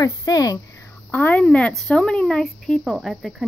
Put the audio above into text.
Thing, I met so many nice people at the